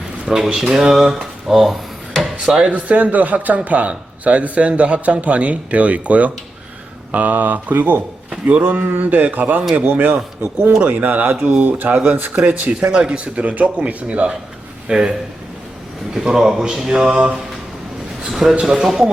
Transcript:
돌아보시면 사이드 스탠드 확장판이 되어 있고요. 그리고 요런데 가방에 보면 요 꽁으로 인한 아주 작은 스크래치, 생활 기스들은 조금 있습니다. 예, 이렇게 돌아와 보시면 스크래치가 조금.